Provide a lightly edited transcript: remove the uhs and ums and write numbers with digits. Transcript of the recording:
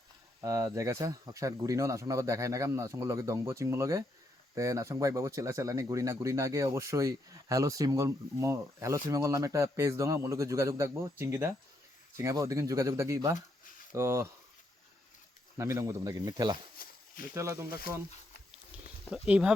jegasa, oksa gurino na·songnaba dekai nagam, na·songbo loge dongbo chingmo loge. Te na·songba ibabo chel·a chel·ani gurina gurinage obossoi Hello Sreemangal name ekta page donga, mo loge jogajog dakbo, chingida. Chingaba odikin jogajog dagi ba. To name dongbo domdagin, mitela. Mitela domdakon. তো এইভাবে।